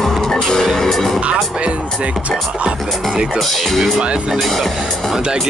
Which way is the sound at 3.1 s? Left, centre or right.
Centre.